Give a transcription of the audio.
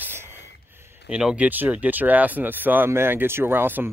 You know, get your ass in the sun, man. Get you around some